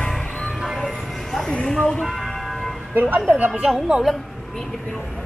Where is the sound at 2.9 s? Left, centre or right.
Right.